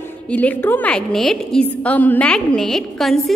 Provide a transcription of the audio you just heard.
Electromagnet is a magnet.